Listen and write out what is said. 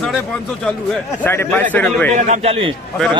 550 चालू है. 550 रुपये. काम चालू है.